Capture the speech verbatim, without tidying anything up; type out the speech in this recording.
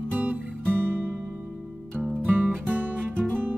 (no speech)